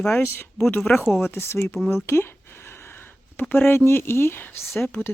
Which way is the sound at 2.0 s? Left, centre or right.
Left.